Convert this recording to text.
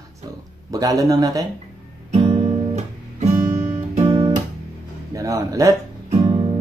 So, bagalan lang natin. Ganon. Ulit.